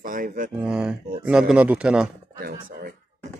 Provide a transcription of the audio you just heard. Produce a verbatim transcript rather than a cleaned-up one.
Fiver. Right. You're not gonna do tenner. No, sorry.